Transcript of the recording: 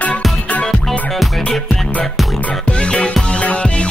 Work it never over. Work it harder.